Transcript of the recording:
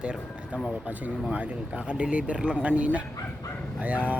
Ito mapapansin nyo mga idol, kaka-deliver lang kanina. Kaya